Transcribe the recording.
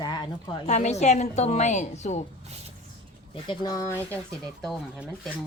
าอนุเคราะห์ ถ้าไม่แช่มันต้มไม่สุก เดี๋ยวจักหน้อยจังสิได้ต้มให้มันเต็ม